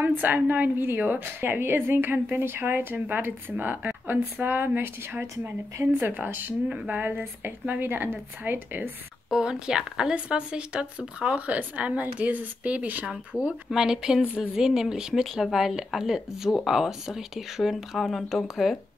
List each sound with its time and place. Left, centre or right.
0.0 s a woman's voice: right
9.3 s a woman's voice: centre; by 13.0 s right
13.3 s speech: left
13.7 s speech: centre